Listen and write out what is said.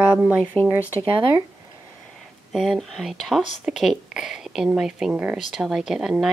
Rub my fingers together. Then I toss the cake in my fingers till I get a nice